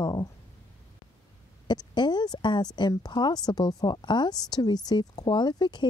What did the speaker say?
It is as impossible for us to receive qualification.